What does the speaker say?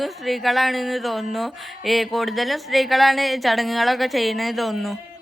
സ്ത്രീകളാണെന്ന് തോന്നുന്നു. കൂടുതലും സ്ത്രീകളാണ് ചടങ്ങുകളൊക്കെ ചെയ്യുന്നത് തോന്നുന്നു.